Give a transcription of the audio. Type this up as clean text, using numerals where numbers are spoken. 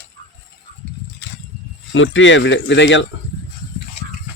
முற்றிய விதைகள்.